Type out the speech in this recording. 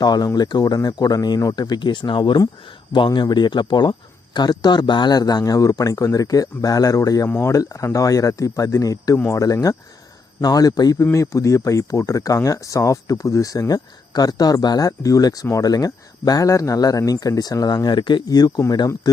உங்களுக்கு உடனுக்குடனே நோட்டிஃபிகேஷனாக வரும். வாங்க வீடியோக்குள்ள போகலாம். கர்த்தார் பேலர் தாங்க விற்பனைக்கு வந்திருக்கு. பேலருடைய மாடல் 2018 மாடலுங்க. 4 பைப்புமே புதிய பைப் போட்டிருக்காங்க. சாஃப்ட் புதுசுங்க. கர்த்தார் பேலர் டியூலெக்ஸ் மாடலுங்க. பேலர் நல்லா ரன்னிங் கண்டிஷனில் தாங்க இருக்குது. இருக்கும் இடம்.